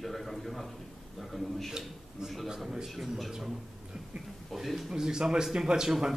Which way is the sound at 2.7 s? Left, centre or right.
Centre.